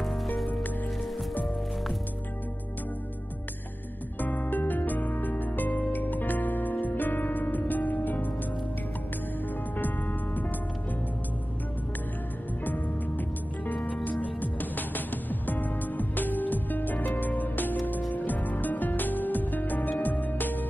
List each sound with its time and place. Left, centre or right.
4.2 s music: left
9.8 s music: left
12.6 s music: left
14.2 s music: left